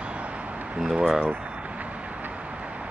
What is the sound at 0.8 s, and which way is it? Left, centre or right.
Speech, centre.